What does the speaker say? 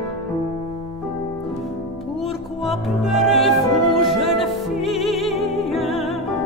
Pourquoi pleurez-vous, jeune fille?